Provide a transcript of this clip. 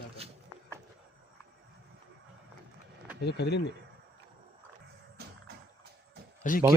ఏదో కదిలింది.